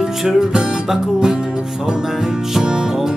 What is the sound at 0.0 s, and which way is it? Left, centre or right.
Music, centre.